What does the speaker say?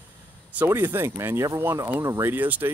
So what do you think, man? You ever want to own a radio station?